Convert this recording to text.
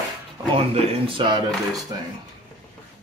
on the inside of this thing.